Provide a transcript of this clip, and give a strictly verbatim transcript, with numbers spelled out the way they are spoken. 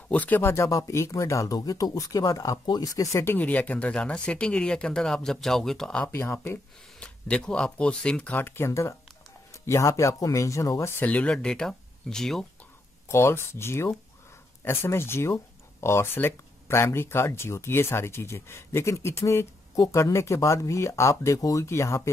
उसके बाद जब आप एक में डाल दोगे तो उसके बाद आपको इसके सेटिंग एरिया के अंदर जाना है। सेटिंग एरिया के अंदर आप जब जाओगे तो आप यहाँ पे देखो, आपको सिम कार्ड के अंदर यहाँ पे आपको मेंशन होगा cellular data Jio, calls Jio, S M S Jio और select primary card जियो, ये सारी चीजें। लेकिन इतने को करने के बाद भी आप देखोगे कि यहाँ पे।